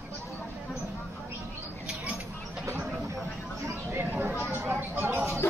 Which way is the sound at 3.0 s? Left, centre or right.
Right.